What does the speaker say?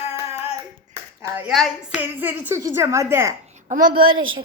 Ay ay, seni çekeceğim hadi. Ama böyle şaka.